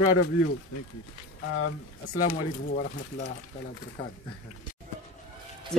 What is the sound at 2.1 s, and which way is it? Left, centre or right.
Speech, left.